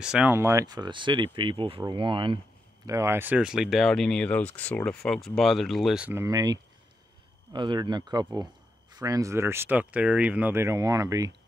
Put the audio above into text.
Sound like for the city people, for one. Though I seriously doubt any of those sort of folks bother to listen to me, other than a couple friends that are stuck there even though they don't want to be.